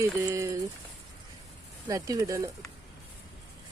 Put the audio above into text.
இது நட்டு விடணும்.